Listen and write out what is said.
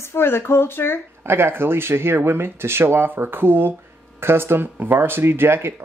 For the culture. I got Kaleisha here with me to show off her cool custom varsity jacket.